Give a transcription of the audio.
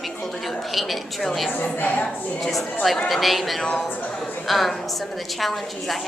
Be cool to do a painted Trillium, just to play with the name and all. Some of the challenges I